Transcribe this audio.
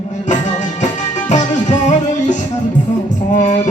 মানুষ বড়ই স্বার্থপর।